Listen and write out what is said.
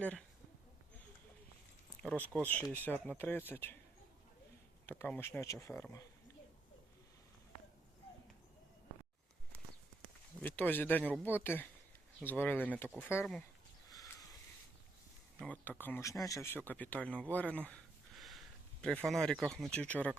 Розкос 60 на 30. Така мощняча ферма. Відтоді день роботи. Зварили ми таку ферму. От така мощняча, все капітально варено. При фонариках вночі вчора.